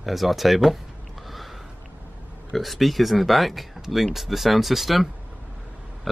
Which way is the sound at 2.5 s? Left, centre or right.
Centre.